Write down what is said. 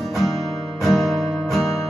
(no speech)